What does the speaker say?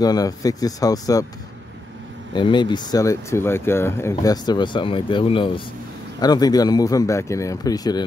Gonna fix this house up and maybe sell it to like a investor or something like that. Who knows? I don't think they're gonna move him back in there. I'm pretty sure they're